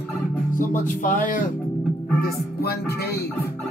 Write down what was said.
So much fire in this one cave.